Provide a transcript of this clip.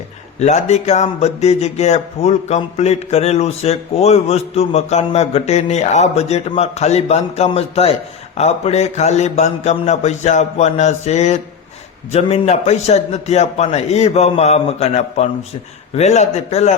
લાદીકામ બધી જગ્યાએ ફૂલ કમ્પ્લીટ કરેલું છે. કોઈ વસ્તુ મકાનમાં ઘટે નહીં. આ બજેટમાં ખાલી બાંધકામ જ થાય. આપણે ખાલી બાંધકામના પૈસા આપવાના છે, જમીનના પૈસા જ નથી આપવાના. એ ભાવમાં આ મકાન આપવાનું છે. વહેલા તે પહેલાં.